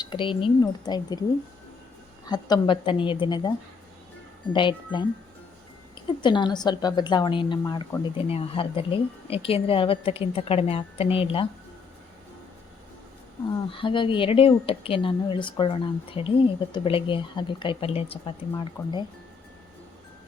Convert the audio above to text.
ವೀಕ್ಷಕರೇ, ನೀವು ನೋಡ್ತಾ ಇದ್ದೀರಿ 19ನೆಯ ದಿನದ ಡಯಟ್ ಪ್ಲ್ಯಾನ್. ಇವತ್ತು ನಾನು ಸ್ವಲ್ಪ ಬದಲಾವಣೆಯನ್ನು ಮಾಡಿಕೊಂಡಿದ್ದೇನೆ ಆಹಾರದಲ್ಲಿ. ಏಕೆಂದರೆ 60ಕ್ಕಿಂತ ಕಡಿಮೆ ಆಗ್ತಾನೇ ಇಲ್ಲ. ಹಾಗಾಗಿ ಎರಡೇ ಊಟಕ್ಕೆ ನಾನು ಇಳಿಸ್ಕೊಳ್ಳೋಣ ಅಂಥೇಳಿ ಇವತ್ತು ಬೆಳಗ್ಗೆ ಹಾಗಲಕಾಯಿ ಪಲ್ಯ, ಚಪಾತಿ ಮಾಡಿಕೊಂಡೆ.